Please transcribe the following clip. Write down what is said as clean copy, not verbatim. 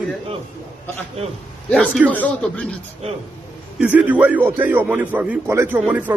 Excuse. I want to bring it. Is it the way you obtain your money from him, collect your money from